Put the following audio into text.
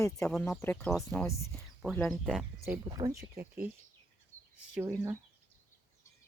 Вона прекрасна. Ось погляньте, цей бутончик, який щойно.